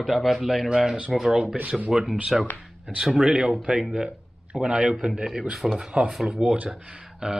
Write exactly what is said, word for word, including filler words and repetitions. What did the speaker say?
That I've had laying around and some other old bits of wood and so, and some really old paint that when I opened it, it was full of half full of water. Uh,